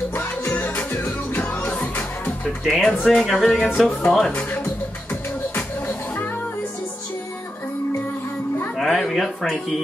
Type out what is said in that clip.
The dancing, everything is so fun. Alright, we got Frankie.